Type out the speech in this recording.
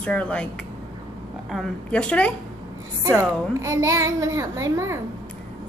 Like yesterday. So. And then I'm gonna help my mom.